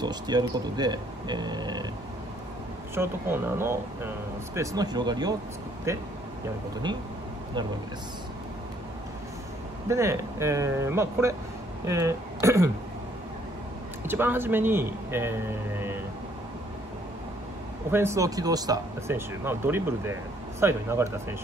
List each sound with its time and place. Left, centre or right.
0.0 s speech: centre
2.9 s speech: centre
9.8 s speech: centre
14.0 s speech: centre
17.9 s speech: centre